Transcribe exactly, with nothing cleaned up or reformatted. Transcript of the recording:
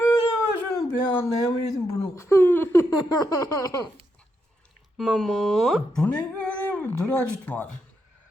Böyle canım, ben anlayamadım bunu. Mama. Bu ne böyle? Dur acıtma.